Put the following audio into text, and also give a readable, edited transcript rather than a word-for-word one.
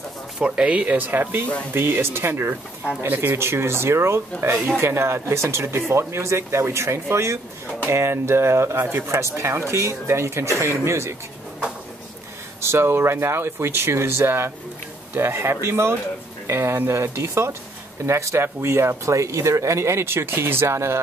For A is happy, B is tender, and if you choose 0, you can listen to the default music that we trained for you. And if you press pound key, then you can train music. So right now, if we choose the happy mode and default, the next step we play either any two keys on a